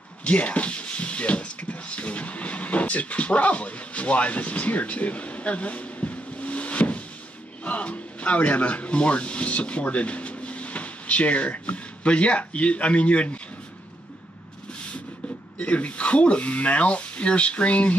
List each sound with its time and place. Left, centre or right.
0.2 s speech: left
15.6 s speech: left